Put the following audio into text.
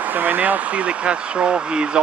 So we now see the kestrel. He's